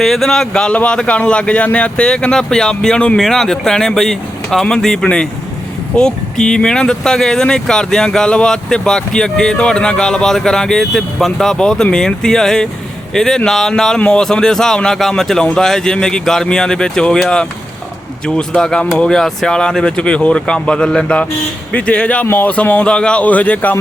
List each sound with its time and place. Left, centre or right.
0.0 s speech: centre; by 23.7 s left